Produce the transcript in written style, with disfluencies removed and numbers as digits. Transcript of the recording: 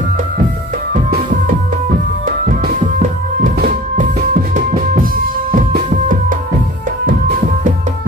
(no speech)